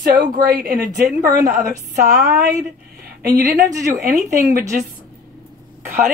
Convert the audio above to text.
So great, and it didn't burn the other side, and you didn't have to do anything but just cut